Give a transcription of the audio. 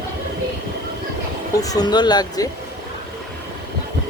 খুব সুন্দর লাগছে।